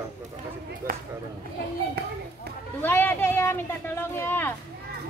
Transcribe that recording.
Kakak kasih tugas sekarang. Dua ya, Dek ya, minta tolong ya.